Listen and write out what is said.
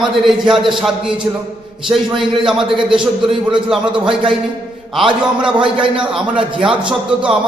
আমাদের এই জিহাদের সাথ দিয়েছিল। সেই সময় ইংরেজ আমাদেরকে দেশদ্রোহী বলেছিল, আমরা তো ভয় খাইনি, আজও আমরা ভয় খাই না। আমরা জিহাদ শব্দ তো।